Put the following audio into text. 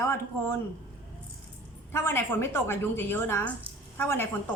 อะทุกคน ถ้าวันไหนฝนไม่ตกอะยุงจะเยอะนะ ถ้าวันไหนฝนตก